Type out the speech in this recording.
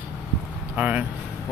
Alright.